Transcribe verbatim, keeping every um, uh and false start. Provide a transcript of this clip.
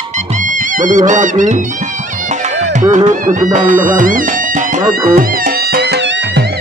وڏي حياتي۔ उस्मान लगारी बहुत खूब।